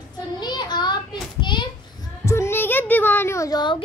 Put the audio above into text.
चुन्नी, आप इसके चुन्नी के दीवाने हो जाओगे।